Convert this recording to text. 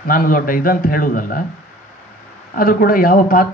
ನಾನು ದೊಡ್ಡ ಇದಂತ ಹೇಳುವುದಲ್ಲ, ಆದರೂ ಕೂಡ ಯಾವ ಪಾತ್ರ.